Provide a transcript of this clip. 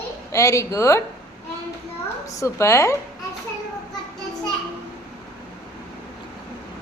Very good, super.